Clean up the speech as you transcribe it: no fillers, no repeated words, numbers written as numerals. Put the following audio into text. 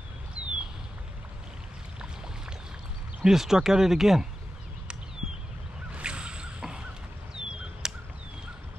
He just struck at it again.